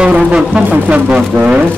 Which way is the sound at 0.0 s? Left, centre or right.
Centre.